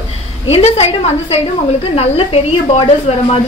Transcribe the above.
இந்த சைடும் அந்த சைடும் உங்களுக்கு நல்ல பெரிய பார்டர்ஸ் வர மாதிரி.